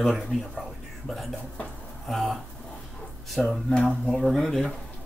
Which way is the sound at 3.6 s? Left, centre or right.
Centre.